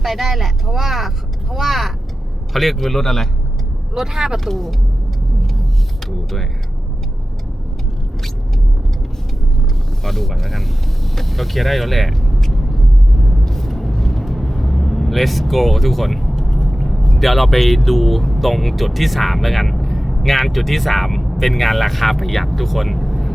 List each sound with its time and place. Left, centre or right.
0.0 s speech: centre
3.9 s speech: centre
4.4 s speech: centre
10.0 s mechanisms: centre
13.4 s vehicle: centre
16.4 s speech: centre